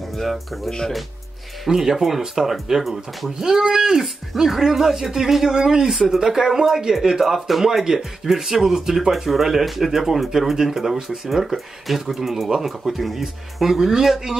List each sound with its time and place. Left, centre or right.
0.1 s speech: centre
0.7 s speech: centre
1.8 s speech: centre
3.3 s speech: centre